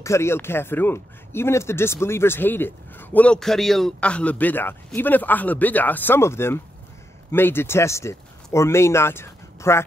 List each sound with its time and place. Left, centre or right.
0.0 s speech: centre